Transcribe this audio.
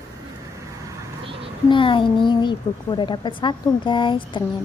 Nah, ini ibuku udah dapat satu guys. Ternyata.